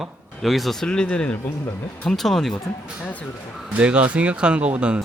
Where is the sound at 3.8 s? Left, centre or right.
Centre.